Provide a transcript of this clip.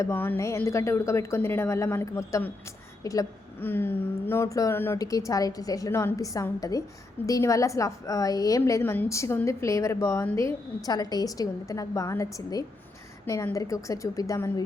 బాగున్నాయి. ఎందుకంటే ఉడకబెట్టుకొని తినడం వల్ల మనకి మొత్తం ఇట్లా నోటికి చాలా ఇట్లా ఎట్లనో అనిపిస్తూ ఉంటుంది. దీనివల్ల అసలు ఏం లేదు, మంచిగా ఉంది, ఫ్లేవర్ బాగుంది, చాలా టేస్టీగా ఉంది. నాకు బాగా నచ్చింది. నేను అందరికీ ఒకసారి చూపిద్దామని.